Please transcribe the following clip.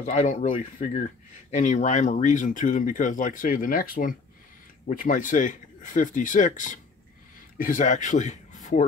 I don't really figure any rhyme or reason to them, because, like, say, the next one, which might say 56, is actually